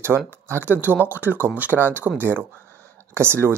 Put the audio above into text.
هكذا نتوما قلت لكم واش كان عندكم ديروا. الكاس الأول.